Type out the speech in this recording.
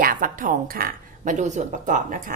ยาฟักทองค่ะ มาดูส่วนประกอบนะคะ